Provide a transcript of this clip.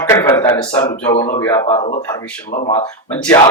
చక్కటి ఫలితాన్ని ఇస్తారు. ఉద్యోగంలో, వ్యాపారంలో, ధర్మ విషయంలో మంచి.